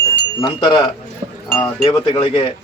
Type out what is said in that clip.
ನಂತರ ದೇವತೆಗಳಿಗೆ.